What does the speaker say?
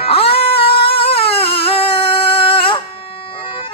ఆ.